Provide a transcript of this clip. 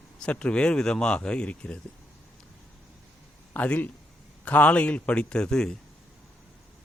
சற்று வேறு விதமாக இருக்கிறது. அதில் காலையில் படித்தது.